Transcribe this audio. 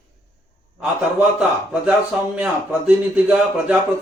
ఆ తర్వాత ప్రజాస్వామ్య ప్రతినిధిగా.